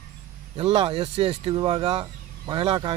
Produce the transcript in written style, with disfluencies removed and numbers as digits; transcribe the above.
ಎಲ್ಲ SC ST ವಿಭಾಗ, ಮಹಿಳಾ.